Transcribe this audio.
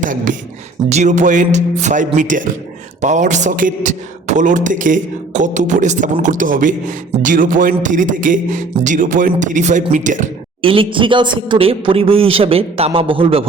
থাকবে? 0.5 metre. পাওয়ার socket floor থেকে কত উপরে স্থাপন করতে হবে? 0.3 থেকে 0.35 মিটার। ইলেকট্রিক্যাল সেক্টরে পরিবাহী হিসাবে তামা বহুল ব্যবহার।